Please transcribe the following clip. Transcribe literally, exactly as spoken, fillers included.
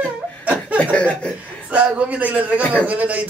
Saa kumi na ile dakika miongo ĩlĩ na.